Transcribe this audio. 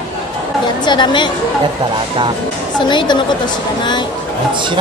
やっちゃダメ。やったらあかん。その人のこと知らない。あいつ知ら。